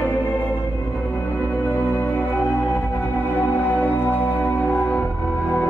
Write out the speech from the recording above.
(no speech)